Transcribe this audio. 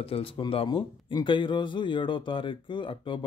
తెలుసుకుందాము. ఇంకా ఈరోజు 7వ తారీఖు అక్టోబర్.